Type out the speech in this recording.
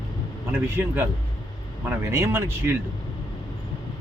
మన విషయం కాదు, మన వినయం మనకి షీల్డ్.